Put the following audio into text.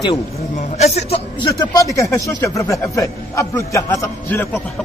Vraiment. Et c'est toi, je te parle de quelque chose qui est vrai, vrai, vrai. Ablo Djahasa, je ne crois pas.